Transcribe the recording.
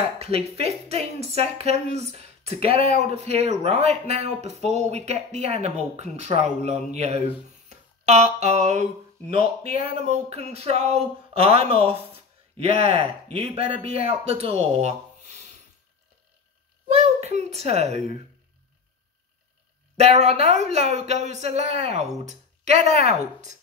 Exactly 15 seconds to get out of here right now before we get the animal control on you. Uh-oh, not the animal control. I'm off. Yeah, you better be out the door. Welcome to. There are no logos allowed. Get out.